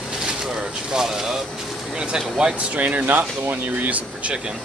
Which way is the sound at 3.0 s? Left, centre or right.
Right.